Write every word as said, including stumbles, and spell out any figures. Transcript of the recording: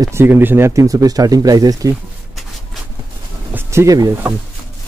अच्छी कंडीशन है यार, तीन सौ पे स्टार्टिंग प्राइस है इसकी। ठीक है भैया।